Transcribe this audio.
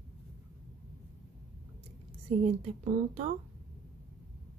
Siguiente punto.